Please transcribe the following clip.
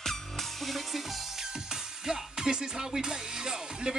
We can mix it. Yeah, this is how we play. Yo.